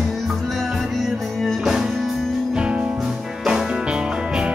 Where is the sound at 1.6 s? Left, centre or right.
Centre.